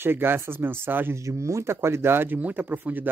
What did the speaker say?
Chegar essas mensagens de muita qualidade, muita profundidade.